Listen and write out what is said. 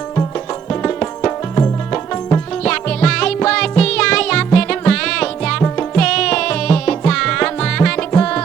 একলাই বসিয়া আছেন মাইজা তে দামান গো।